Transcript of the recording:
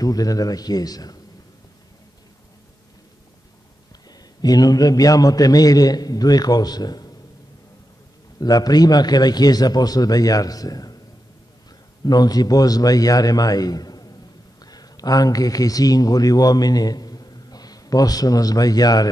Della Chiesa. E non dobbiamo temere due cose. La prima, che la Chiesa possa sbagliarsi. Non si può sbagliare mai, anche che i singoli uomini possono sbagliare.